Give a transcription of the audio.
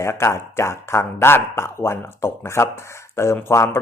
อากาศจากทางด้านตะวันตกนะครับ เติมความ